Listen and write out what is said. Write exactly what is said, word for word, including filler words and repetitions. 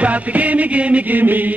Got the gimme, gimme, gimme.